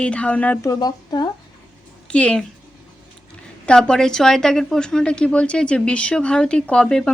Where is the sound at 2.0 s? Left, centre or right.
Left.